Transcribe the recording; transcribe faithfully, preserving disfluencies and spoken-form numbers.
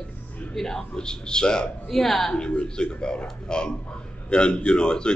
You know. It's sad. Yeah. When you really think about it. Um, and, you know, I think.